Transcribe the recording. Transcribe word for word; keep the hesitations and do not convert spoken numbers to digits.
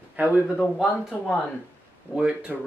However, the one-to-one worked to